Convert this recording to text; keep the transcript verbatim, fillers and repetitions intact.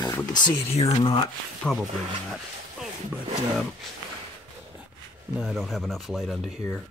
If we can see it here or not, probably not. But um, no, I don't have enough light under here.